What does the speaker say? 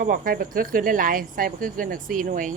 เขาบอกใส่บักเขือคืนหลายๆ ใส่บักเขือคืนสักสี่หน่วย